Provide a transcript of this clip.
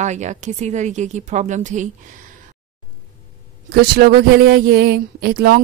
या किसी तरीके की प्रॉब्लम थी। कुछ लोगों के लिए ये एक लॉन्ग